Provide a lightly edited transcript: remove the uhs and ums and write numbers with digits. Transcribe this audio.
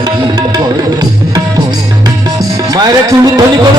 মায়ের একটু উলুধ্বনি করো।